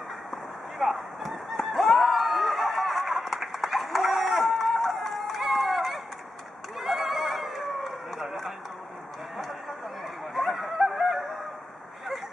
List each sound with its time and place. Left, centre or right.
0.3 s a sound: centre
10.3 s honk: centre
10.9 s fowl: centre